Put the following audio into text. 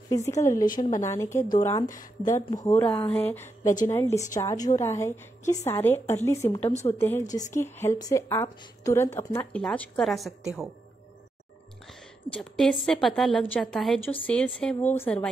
Physical relation बनाने के दौरान दर्द हो रहा है, वेजिनल डिस्चार्ज हो रहा है, ये सारे अर्ली सिम्टम्स होते हैं जिसकी हेल्प से आप तुरंत अपना इलाज करा सकते हो। जब टेस्ट से पता लग जाता है जो सेल्स है वो सर्वाइकल।